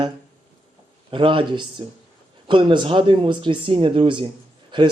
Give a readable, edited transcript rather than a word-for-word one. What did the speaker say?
Радістю. Коли ми згадуємо Воскресіння, друзі,